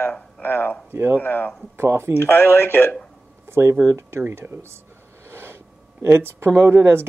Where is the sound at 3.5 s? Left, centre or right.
Right.